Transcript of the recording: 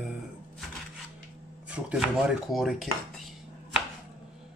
Fructe de mare cu orecchiette.